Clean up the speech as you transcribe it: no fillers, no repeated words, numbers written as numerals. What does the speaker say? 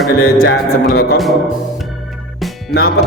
Chance നമ്മൾ നോക്കാം.